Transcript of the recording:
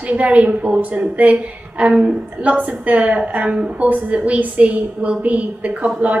Very important. Lots of the horses that we see will be the cob.